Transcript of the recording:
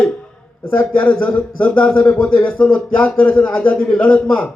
સાહેબ, ત્યારે સરદાર સાહેબે પોતે વ્યસનનો ત્યાગ કરે છે અને આઝાદીની લડતમાં.